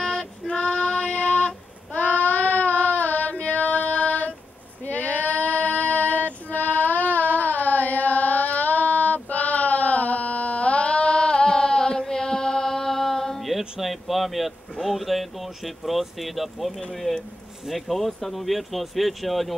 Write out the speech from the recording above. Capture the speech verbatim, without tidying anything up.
Вечная память, вечная память, Бог да им души прости и да помилує, neka ostanu u vječnom sjećanju.